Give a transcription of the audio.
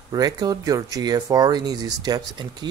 Record your GFR in easy steps and key.